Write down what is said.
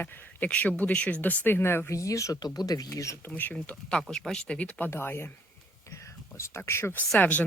Якщо буде щось достигне в їжу, то буде в їжу, тому що він також, бачите, відпадає. Ось так що все вже.